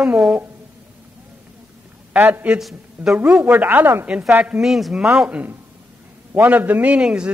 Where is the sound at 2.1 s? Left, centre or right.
Right.